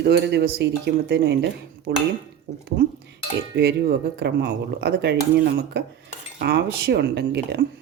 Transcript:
ഇതൊരു ദിവസം ഇരിക്കുമ്പോഴത്തേനും അതിന്റെ പുളിയും ഉപ്പും എരിവുമൊക്കെ ക്രമമാവുള്ളൂ. അത് കഴിഞ്ഞ് നമുക്ക് ആവശ്യമുണ്ടെങ്കിൽ.